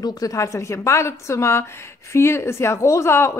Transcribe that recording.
Produkte tatsächlich im Badezimmer. Viel ist ja rosa.